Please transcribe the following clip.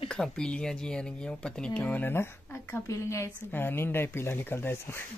अक्खां पीलियां जी आनगियां, पता नहीं क्यों है ना। अक्खां पीलियां इस। हाँ, नींदा ही पीला निकलदा इस।